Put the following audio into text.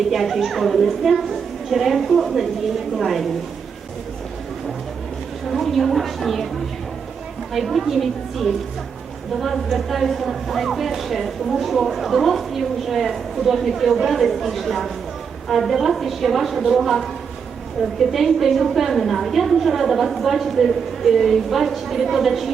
Дитячої школи мистецтв Черевко Надії Миколаївні. Шановні учні, майбутні митці, до вас звертаюся найперше, тому що дорослі вже художники обрали свій шлях, а для вас ще ваша дорога хитенька і невпевнена. Я дуже рада вас бачити, бачити викладачів.